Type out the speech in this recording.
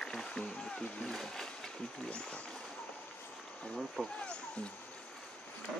ចប់នេះទី2ទី2អត់ចប់ ហើយមកព។